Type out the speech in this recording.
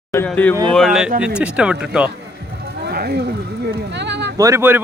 അടിപൊളി, ഇഷ്ടപ്പെട്ടോ? പോര് പോര്.